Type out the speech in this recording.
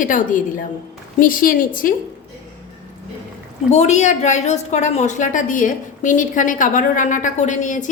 সেটাও দিয়ে দিলাম, মিশিয়ে নিচ্ছি। বড়ি আর ড্রাই রোস্ট করা মশলাটা দিয়ে মিনিট খানেক আবারও রান্নাটা করে নিয়েছি।